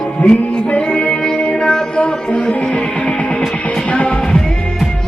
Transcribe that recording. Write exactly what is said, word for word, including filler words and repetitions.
నీవే నా కాపరి, నా.